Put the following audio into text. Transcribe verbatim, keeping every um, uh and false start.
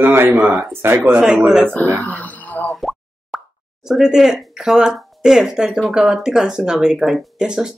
のが今最高だと思いますね。それで変わって、二人とも変わってからすぐアメリカ行って、そし